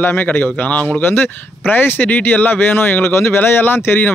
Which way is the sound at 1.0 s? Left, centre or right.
Left.